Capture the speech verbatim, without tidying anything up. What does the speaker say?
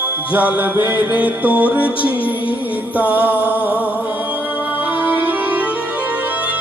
জ্বালবে রে তোর চিতা।